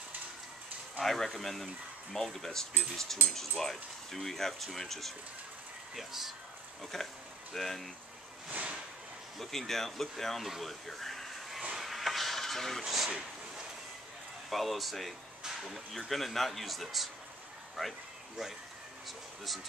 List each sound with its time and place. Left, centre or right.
0.9 s speech: centre
5.9 s speech: centre
6.8 s speech: centre
8.5 s whip: right
9.4 s speech: centre
11.8 s a sound: centre
12.8 s speech: centre
14.5 s speech: centre
19.0 s speech: centre